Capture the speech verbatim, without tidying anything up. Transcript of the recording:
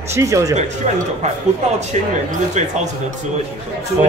七九九。对，七百九十九块，不到千元就是最超值的智慧型手机。智慧。